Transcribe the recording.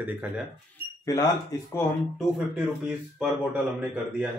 देखा जाए। फिलहाल इसको हम 250 रुपीज़ पर बोतल हमने कर दिया है।